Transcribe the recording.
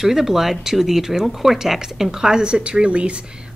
Through the blood to the adrenal cortex and causes it to release